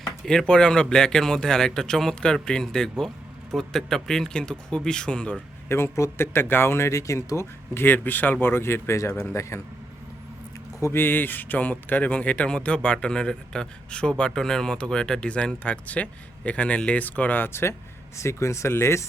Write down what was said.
এরপরে আমরা ব্ল্যাকের মধ্যে আরেকটা চমৎকার প্রিন্ট দেখব। প্রত্যেকটা প্রিন্ট কিন্তু খুবই সুন্দর এবং প্রত্যেকটা গাউনেরই কিন্তু ঘের, বিশাল বড় ঘের পেয়ে যাবেন। দেখেন খুবই চমৎকার। এবং এটার মধ্যেও বাটনের একটা শো বাটনের মতো করে একটা ডিজাইন থাকছে। এখানে লেস করা আছে, সিকোয়েন্সের লেস।